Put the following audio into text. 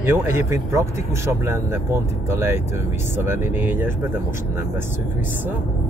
Jó, egyébként praktikusabb lenne pont itt a lejtőn visszavenni négyesbe, de most nem vesszük vissza.